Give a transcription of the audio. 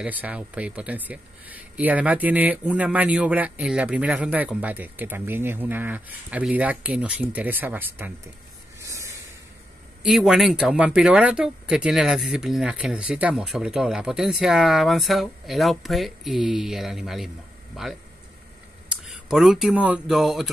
Interesa auspe y potencia. Y además tiene una maniobra en la primera ronda de combate, que también es una habilidad que nos interesa bastante. Y Wanenka, un vampiro barato que tiene las disciplinas que necesitamos, sobre todo la potencia avanzada, el auspe y el animalismo, ¿vale? Por último, otro